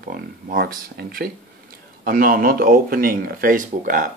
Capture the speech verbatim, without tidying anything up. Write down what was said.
On Mark's entry. I'm now not opening a Facebook app.